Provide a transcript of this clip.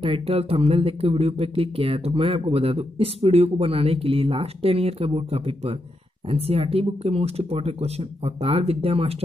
Title thumbnail देख के video पे क्लिक किया है तो मैं आपको बता दूं, इस वीडियो को बनाने के लिए लास्ट 10 ईयर का बोर्ड का paper, NCERT book के most important question, अवतार विद्या मास्टर।